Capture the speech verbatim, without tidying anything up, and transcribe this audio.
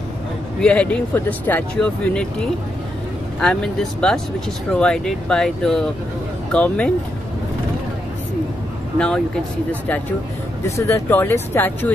We are heading for the Statue of Unity. I'm in this bus which is provided by the government. See, now you can see the statue. This is the tallest statue.